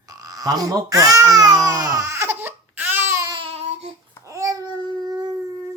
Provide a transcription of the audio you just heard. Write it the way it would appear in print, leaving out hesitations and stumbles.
밥 먹고 안아.